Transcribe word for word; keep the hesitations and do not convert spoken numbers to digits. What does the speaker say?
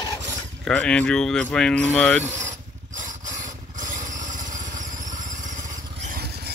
Got Andrew over there playing in the mud.